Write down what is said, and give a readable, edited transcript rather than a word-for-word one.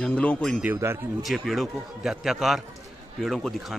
जंगलों को, इन देवदार के ऊंचे पेड़ों को, दैत्याकार पेड़ों को दिखाना।